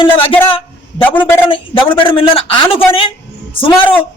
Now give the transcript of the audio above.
దగ్గర double bedroom ఇళ్ళను ఆనుకొని సుమారు